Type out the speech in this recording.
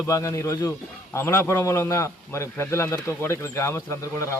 భాగంగా ఈరోజు అమలాపురంలో ఉన్న మరి పెద్దలందరితో కూడా ఇక్కడ గ్రామస్తులందరూ కూడా.